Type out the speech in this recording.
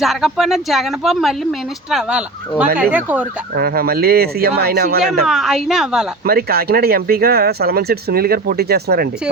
జరగకపోయినా జగన్ బాబు మళ్ళీ మినిస్టర్ అవ్వాలి, మాకు అదే కోరిక. మళ్ళీ సీఎం ఆయన అవ్వాలంటారు. అయినా అవ్వాల. మరి కాకినాడ ఎంపీగా చలమలశెట్టి సునీల్ గారు పోటీ చేస్తున్నారండి.